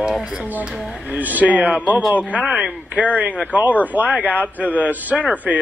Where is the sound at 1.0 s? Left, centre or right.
Right.